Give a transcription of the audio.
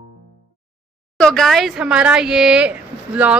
तो गाइस हमारा ये व्लॉग।